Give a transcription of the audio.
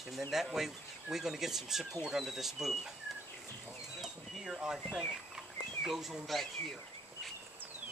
And then that way we're going to get some support under this boom. This one here, I think, goes on back here.